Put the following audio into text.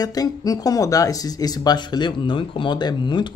Até incomodar esse baixo relevo, não incomoda, é muito